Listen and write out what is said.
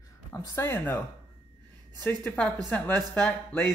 I'm saying though, 65% less fat, lazy.